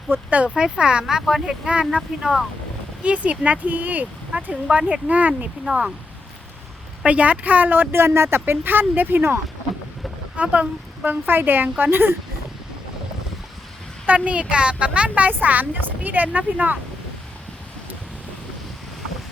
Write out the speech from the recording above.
กูตเตอร์ไฟฟ้ามาบ่อนเฮ็ดงานเนาะพี่น้อง 20 นาที มาถึงบ่อนเฮ็ดงานนี่พี่น้อง ประหยัดค่ารถเดือนละแต่เป็นพันเด้พี่น้อง เอาเบิ่งเบิ่งไฟแดงก่อน ตอนนี้ก็ประมาณบ่าย 3อยู่สวีเดนเนาะพี่น้อง